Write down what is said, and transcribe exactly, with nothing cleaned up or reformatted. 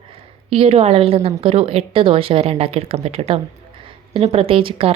ഈ ഒരു അളവിൽ നിന്ന് നമുക്കൊരു എട്ട് ദോശ വരെ ഉണ്ടാക്കിയെടുക്കാൻ പറ്റും കേട്ടോ. ഇതിന് പ്രത്യേകിച്ച് കറി.